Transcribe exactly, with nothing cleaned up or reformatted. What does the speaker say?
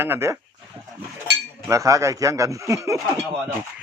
งกันเด้อ ราคาใกล้เคียงกัน ฟังนะพอเนาะ